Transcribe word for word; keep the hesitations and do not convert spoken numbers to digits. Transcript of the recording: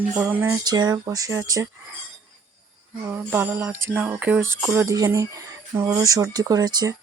বড় মেয়ে চেয়ারে বসে আছে, ওর ভালো লাগছে না, ওকেও স্কুলে দিয়ে নি, ওরও সর্দি করেছে।